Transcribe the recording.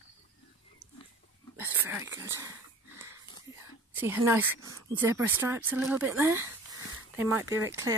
That's very good. See her nice zebra stripes a little bit there? They might be a bit clear.